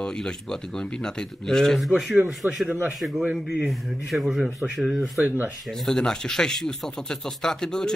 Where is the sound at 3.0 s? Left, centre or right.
Centre.